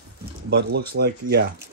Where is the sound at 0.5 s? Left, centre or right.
Right.